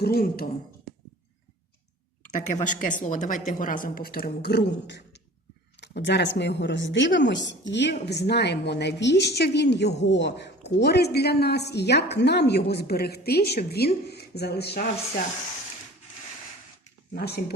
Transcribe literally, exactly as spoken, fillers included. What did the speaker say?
Ґрунтом. Таке важке слово. Давайте його разом повторимо. Ґрунт. От зараз ми його роздивимось і взнаємо, навіщо він, його користь для нас і як нам його зберегти, щоб він залишався нашим.